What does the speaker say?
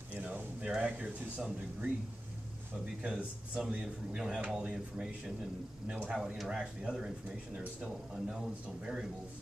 You know, they're accurate to some degree, but because some of the we don't have all the information and know how it interacts with the other information, there's still unknowns, still variables.